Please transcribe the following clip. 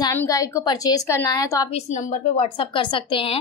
Exam guide को purchase करना है तो आप इस नंबर पे व्हाट्सअप कर सकते हैं।